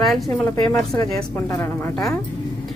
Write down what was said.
రాయలసీమలో ఫేమస్గా చేసుకుంటారనమాట.